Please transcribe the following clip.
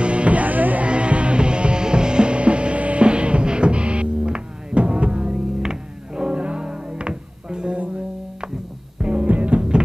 My body and I'll die if I want to.